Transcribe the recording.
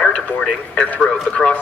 To boarding and throughout the crossing.